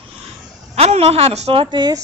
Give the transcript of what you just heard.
I don't know how to start this.